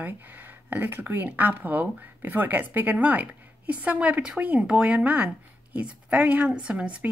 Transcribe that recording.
A little green apple before it gets big and ripe. He's somewhere between boy and man. He's very handsome and speaks.